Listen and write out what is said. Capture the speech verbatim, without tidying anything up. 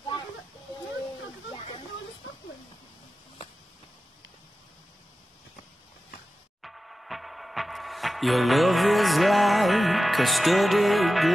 Your love is like a studded.